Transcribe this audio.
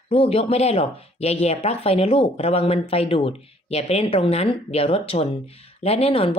ลูกยกไม่ได้หรอก อย่าแย่ปลั๊กไฟนะลูก ระวังมันไฟดูด อย่าไปเล่นตรงนั้น เดี๋ยวรถชน และแน่นอน